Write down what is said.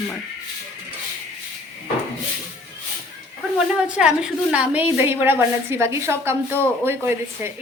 এখন মনে হচ্ছে আমি শুধু নামেই দহি বড়া বানাচ্ছি, বাকি সব কাম তো ওই করে দিচ্ছে।